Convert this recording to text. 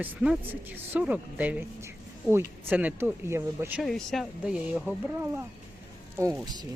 16,49. Ой, це не то, я вибачаюся, де я його брала. Ось він.